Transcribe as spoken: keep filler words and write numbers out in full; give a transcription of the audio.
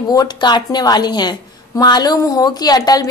Vote काटने वाली हैं। मालूम हो कि अटल।